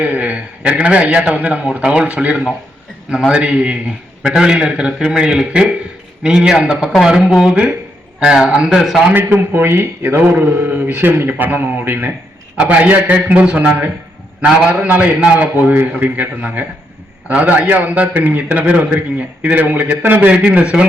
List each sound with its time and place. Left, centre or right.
0.0 s a man's voice: right; by 9.1 s centre
9.1 s a man's voice: right; by 14.7 s centre
14.7 s speech: right